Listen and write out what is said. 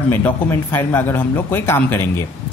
में document file में अगर हम लोग कोई काम करेंगे।